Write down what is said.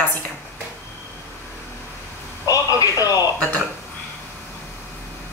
Oh, begitu. Betul.